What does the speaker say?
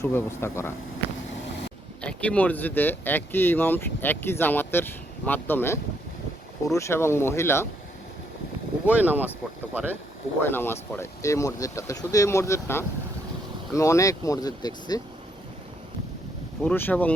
সুব্যবস্থা করা। একই মসজিদে একই ইমাম, একই জামাতের মাধ্যমে পুরুষ এবং মহিলা উভয় নামাজ পড়তে পারে, উভয় নামাজ পড়ে এই মসজিদটাতে। শুধু এই মসজিদ না, আমি অনেক মসজিদ দেখছি পুরুষ এবং